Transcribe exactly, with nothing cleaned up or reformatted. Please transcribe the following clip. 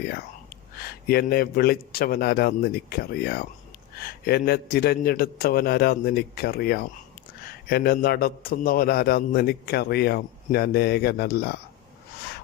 എന്നെ വിളിച്ചവനാരാന്ന് എനിക്കറിയാം. എന്നെ തിരഞ്ഞെടുത്തവനാരാന്ന് എനിക്കറിയാം. എന്നെ നടത്തുന്നവനാരാന്ന് എനിക്കറിയാം. ഞാൻ ഏകനല്ല.